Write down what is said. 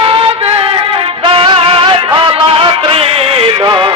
যায় ভলা তৃণ।